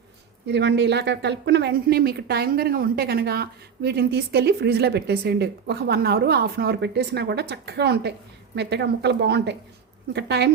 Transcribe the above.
ఇదిగోండి, ఇలా కలుపుకున్న వెంటనే మీకు టైం కనుక ఉంటే కనుక వీటిని తీసుకెళ్ళి ఫ్రిడ్జ్లో పెట్టేసేయండి. ఒక 1 hour half an hour పెట్టేసినా కూడా చక్కగా ఉంటాయి, మెత్తగా ముక్కలు బాగుంటాయి. ఇంకా టైం.